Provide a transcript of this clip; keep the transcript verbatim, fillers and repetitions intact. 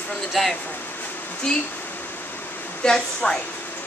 From the diaphragm. Deep, that's right.